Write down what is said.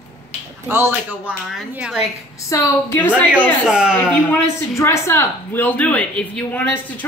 Oh, like a wand? Yeah. Like, so give us ideas. If you want us to dress up, we'll do it. If you want us to try